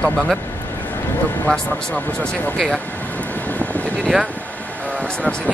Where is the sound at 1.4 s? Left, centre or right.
Centre.